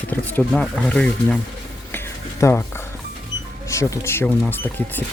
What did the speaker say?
31 гривня. Так, що тут ще у нас такі цікаві?